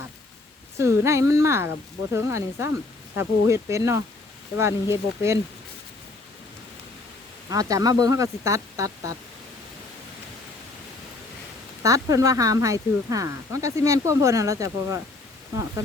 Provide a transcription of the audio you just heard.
ท ซื้อในมันมากับบ่ถึงอันนี้ซ้ำถ้าผู้เฮ็ดเป็นเนาะแต่ว่านี่เฮ็ดบ่เป็น เอาจับมาเบิ่งเขาก็สิตัดตัดตัด ตัดเพิ่นว่าห้ามให้ถือหากมันก็สิแม่นความเพิ่นนั่นล่ะจ้ะเพราะว่าเนาะ